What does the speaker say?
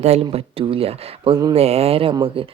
എന്തായാലും പറ്റൂല. അപ്പോൾ നേരെ നമുക്ക്.